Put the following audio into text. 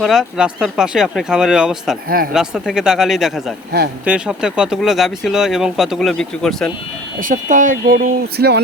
রাস্তার পাশে আপনি খামারের অবস্থান, হ্যাঁ। রাস্তা থেকে তাকালেই দেখা যায়। হ্যাঁ। তো এই সপ্তাহে কতগুলো গাভী ছিল এবং কতগুলো বিক্রি করছেন? এ সপ্তাহে গরু ছিল।